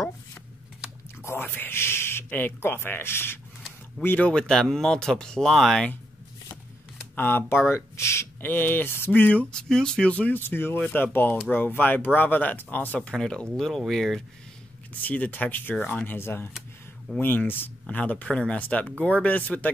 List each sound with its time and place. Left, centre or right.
1.2 s speech: left
4.3 s speech: centre
7.2 s speech: left
10.8 s speech: centre
13.1 s speech: centre
15.0 s speech: left